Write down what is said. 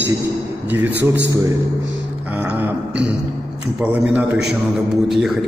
900 стоит. А по ламинату еще надо будет ехать.